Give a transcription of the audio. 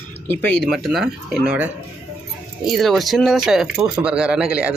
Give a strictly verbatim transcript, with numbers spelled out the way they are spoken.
இப்போ இது மட்டும்தான் என்னோட. இதில் ஒரு சின்னதாக பூ பாருங்க, ரணகளி அது.